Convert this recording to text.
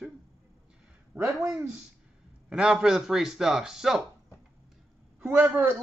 Red Wings. And now for the free stuff. So, whoever